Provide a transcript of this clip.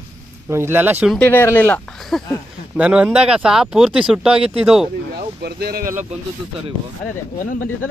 ಇಲ್ಲೆಲ್ಲ ಶುಂಠಿನೇ ಇರಲಿಲ್ಲ. ನಾನು ಅಂದಾಗ ಸಹ ಪೂರ್ತಿ ಸುಟ್ಟೋಗಿತ್ತಿದು. ಯಾವ ಬರ್ದೇ ಇರೋವೆಲ್ಲ ಬಂದಿತ್ತು ಸರ್ ಇವು. ಅದೇ ಒಂದೊಂದು ಬಂದಿದ್ದಲ್ಲ.